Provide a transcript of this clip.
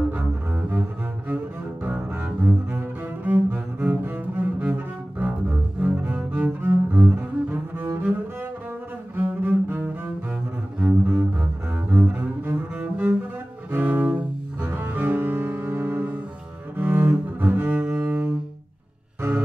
(no speech)